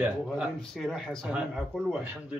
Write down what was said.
وغادي في سيره حسنه مع كل واحد. الحمد.